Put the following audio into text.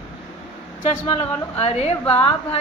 चश्मा लगा लो। अरे वाह भाई।